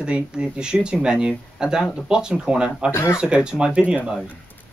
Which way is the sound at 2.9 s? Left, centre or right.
Left.